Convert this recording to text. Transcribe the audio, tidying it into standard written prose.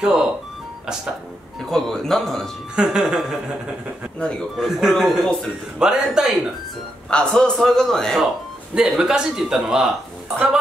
今日、明日。え、怖い怖い。何の話？何がこれをどうするって。バレンタインなんですよ。あ、そういうことね。そうで、昔って言ったのはスタバ。